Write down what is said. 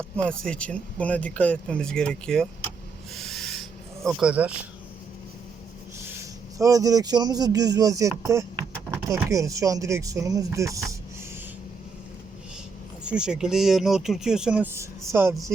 Atması için buna dikkat etmemiz gerekiyor. O kadar. Sonra direksiyonumuzu düz vaziyette takıyoruz. Şu an direksiyonumuz düz. Şu şekilde yerine oturtuyorsunuz. Sadece.